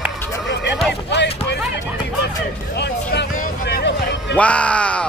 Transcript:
Wow.